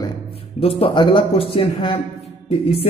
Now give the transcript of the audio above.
दोस्तों अगला क्वेश्चन है कि इसे।